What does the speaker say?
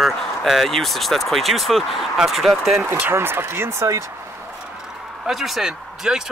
Usage, that's quite useful. After that then, in terms of the inside, as you're saying, the iX.